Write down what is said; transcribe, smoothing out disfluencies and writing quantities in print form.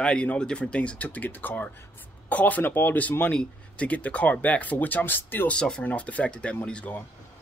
And all the different things it took to get the car, coughing up all this money to get the car back, for which I'm still suffering off the fact that that money's gone.